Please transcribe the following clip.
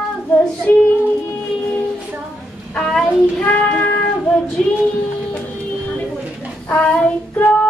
The sea. I have a dream. I cross.